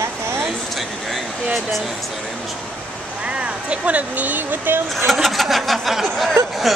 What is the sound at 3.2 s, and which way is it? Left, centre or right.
Speech, right.